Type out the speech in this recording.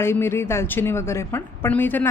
मिरी, दालचिनी वगैरे पण मी इथे.